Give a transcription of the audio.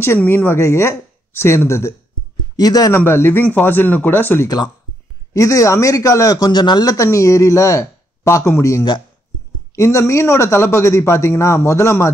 மீன் வகையே சேர்ந்தது. இதை நம்ம லிவிங் ஃபாசில்னு கூட சொல்லிக்கலாம். இது அமெரிக்கால கொஞ்சம் நல்ல தண்ணி ஏரியில பார்க்க முடியுங்க. இந்த மீனோட தலைப்பகுதி பார்த்தீங்கன்னா முதல்ல மாதிரி.